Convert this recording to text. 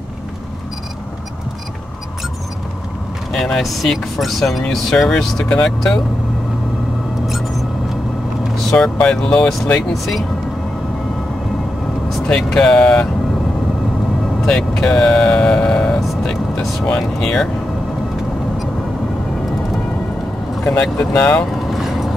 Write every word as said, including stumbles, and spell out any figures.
And I seek for some new servers to connect to. Sort by the lowest latency. Let's take, uh, take, uh, let's take this one here. Connected now.